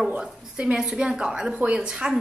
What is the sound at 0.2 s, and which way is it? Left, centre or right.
A woman's voice, right.